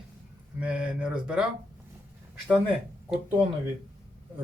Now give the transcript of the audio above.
Не розбирав. Штани котонові.